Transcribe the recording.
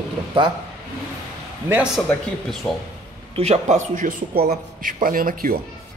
Tá? Nessa daqui, pessoal, tu já passa o gesso cola espalhando aqui, ó.